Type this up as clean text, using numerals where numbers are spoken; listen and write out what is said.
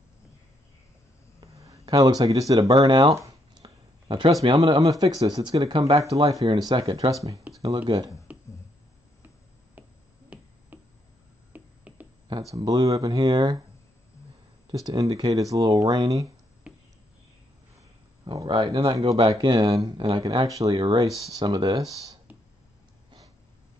Kind of looks like you just did a burnout. Now trust me, I'm gonna fix this. It's going to come back to life here in a second. Trust me, it's going to look good. Add some blue up in here, just to indicate it's a little rainy. All right, then I can go back in and I can actually erase some of this.